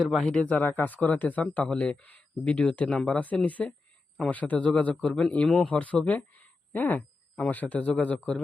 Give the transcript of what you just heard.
বাহিরে যারা কাজ করাতে চান তাহলে ভিডিওতে নাম্বার আছে নিচে, আমার সাথে যোগাযোগ করবেন, ইমো হোয়াটসঅ্যাপে, হ্যাঁ, আমার সাথে যোগাযোগ করবেন।